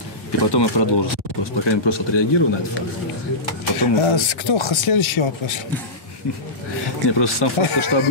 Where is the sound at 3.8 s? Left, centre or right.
Left.